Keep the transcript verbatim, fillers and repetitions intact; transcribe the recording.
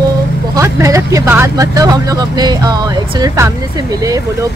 बहुत मेहनत के बाद मतलब हम लोग अपने एक्सटेंडेड फैमिली से मिले। वो लोग।